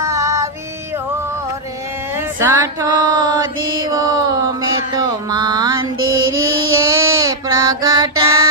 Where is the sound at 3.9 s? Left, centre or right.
Centre.